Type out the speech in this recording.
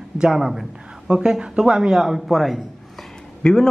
জানাবেন। ওকে, তবু আমি পড়াই দিই। বিভিন্ন।